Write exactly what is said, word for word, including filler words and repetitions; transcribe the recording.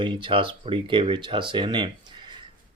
દહીં, છાશ પડીકે વેચાશે અને.